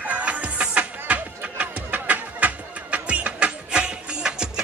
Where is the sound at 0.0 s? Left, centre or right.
Right.